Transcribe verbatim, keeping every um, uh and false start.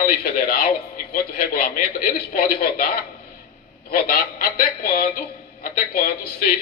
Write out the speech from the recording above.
Lei federal, enquanto regulamenta, eles podem rodar, rodar até quando, até quando seja.